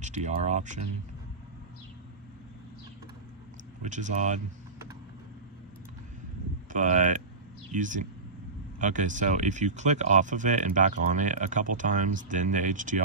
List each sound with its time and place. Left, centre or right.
0.0 s speech: right
3.8 s speech: right
6.7 s speech: right